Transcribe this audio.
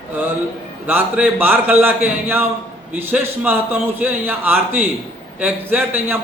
રાત્રે 12 કલાકે અહીંયા વિશેષ મહત્ત્વનું છે, અહીંયા આરતી એક્ઝેક્ટ અહીંયા.